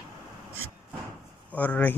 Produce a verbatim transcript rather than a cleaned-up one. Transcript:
और रही।